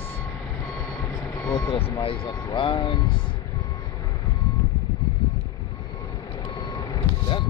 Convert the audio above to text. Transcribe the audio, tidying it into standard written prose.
Outras mais atuais. Certo?